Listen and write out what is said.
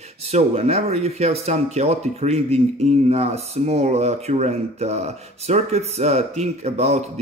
So whenever you have some chaotic reading in small current circuits, think about